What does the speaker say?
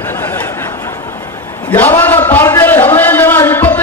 ಯಾವಾಗ ಪಾರ್ಟಿಯಲ್ಲಿ 15 ಜನ 25.